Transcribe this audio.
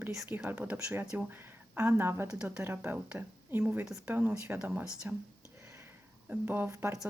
Bliskich albo do przyjaciół, a nawet do terapeuty. I mówię to z pełną świadomością, bo w bardzo